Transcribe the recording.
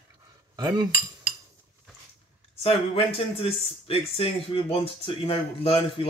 So we went into this seeing if we wanted to, you know, learn if we